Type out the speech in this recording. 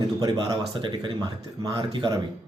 दुपारी 12 वाजता त्या ठिकाणी महाआरती करावी.